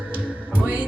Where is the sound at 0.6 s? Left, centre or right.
Right.